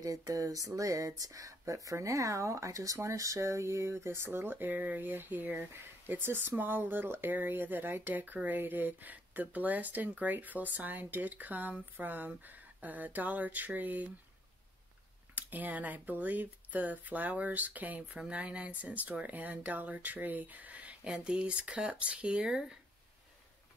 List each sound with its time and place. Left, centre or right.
0.0 s speech: right
15.3 s speech: right